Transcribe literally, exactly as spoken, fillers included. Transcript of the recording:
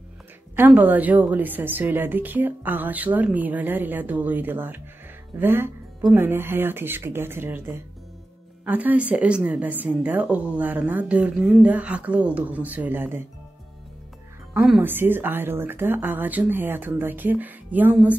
Ən balaca oğul isə söylədi ki, ağaclar meyvələr ilə dolu idilər və bu mənə həyat eşqi gətirirdi. Ata isə öz növbəsində oğullarına dördünün də haqlı olduğunu söylədi. Amma siz ayrılıqda ağacın həyatındakı yalnız